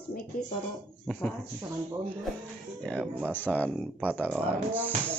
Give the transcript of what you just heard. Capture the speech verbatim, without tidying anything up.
Miki karo jangan bondo. Ya, masakan patah kawan.